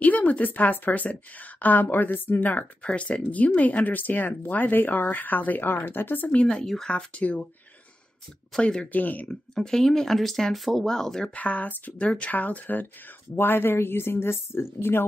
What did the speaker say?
Even with this past person or this narc person, you may understand why they are how they are. That doesn't mean that you have to play their game. Okay, you may understand full well their past, their childhood, why they're using this, you know,